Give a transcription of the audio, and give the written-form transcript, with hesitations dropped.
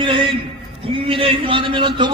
국민의힘 아니면.